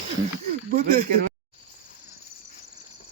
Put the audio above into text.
बंद कर.